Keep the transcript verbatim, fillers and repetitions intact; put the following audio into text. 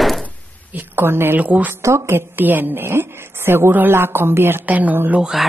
Y con el gusto que tiene, seguro la convierte en un lugar.